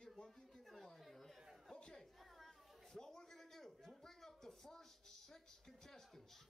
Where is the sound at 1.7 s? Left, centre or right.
Left.